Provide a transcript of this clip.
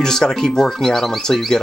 You just gotta keep working at them until you get